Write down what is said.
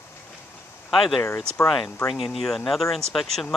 Hi there, it's Brian bringing you another Inspection